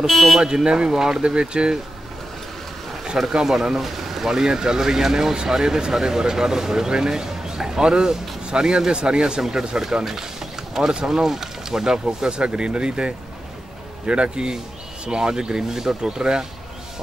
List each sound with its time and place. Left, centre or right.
0.0 s speech: centre
0.4 s speech: right
0.9 s speech: centre
1.2 s speech: right
3.4 s speech: centre